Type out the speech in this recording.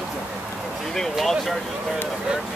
Do you think a wall charger is better than a car?